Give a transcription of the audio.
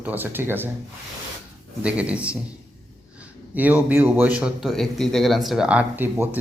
আছে, ঠিক আছে, দেখে দিচ্ছি। এ ও বি উভয় সত্য, 31 দাগের অ্যান্সার হবে 8টি, 32।